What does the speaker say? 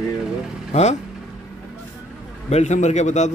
हाँ, belt number क्या बता दो।